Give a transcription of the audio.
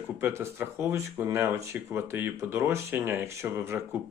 Купити страховочку, не очікувати її подорожчання. Якщо ви вже купили.